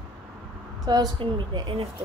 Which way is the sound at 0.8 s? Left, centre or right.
Centre.